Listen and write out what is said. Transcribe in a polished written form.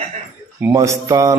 Mastan.